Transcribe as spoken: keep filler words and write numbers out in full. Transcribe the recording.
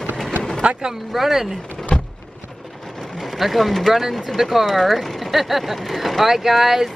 I come running. I come running to the car. All right, guys.